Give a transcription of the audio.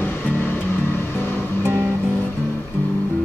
(no speech)